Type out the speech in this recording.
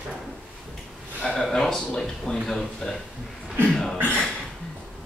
I'd also like to point out that.